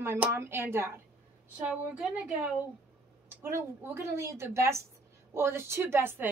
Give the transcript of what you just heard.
My mom and dad. So we're gonna leave the best, well, there's two best things.